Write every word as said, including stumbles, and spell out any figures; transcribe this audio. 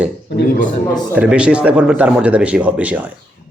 তাহলে বেশি ইস্তেগফার করবে তার মর্যাদা বেশি বেশি হয়।